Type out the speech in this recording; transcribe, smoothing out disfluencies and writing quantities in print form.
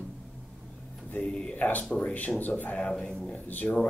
The aspirations of having zero